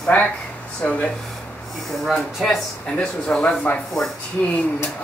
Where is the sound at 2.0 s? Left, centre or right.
Centre.